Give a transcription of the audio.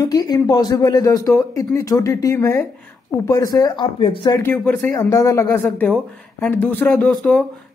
जो कि इम्पॉसिबल है दोस्तों। इतनी छोटी टीम है, ऊपर से आप वेबसाइट के ऊपर से ही अंदाज़ा लगा सकते हो। एंड दूसरा दोस्तों,